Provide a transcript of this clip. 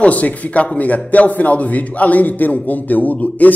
Você que ficar comigo até o final do vídeo, além de ter um conteúdo